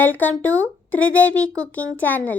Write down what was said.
Welcome to Tridevi cooking channel.